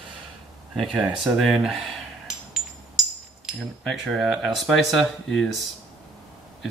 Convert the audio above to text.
Okay, so then we're going to make sure our spacer is